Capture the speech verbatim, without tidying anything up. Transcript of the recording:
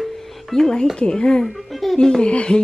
You like it, huh? Yeah.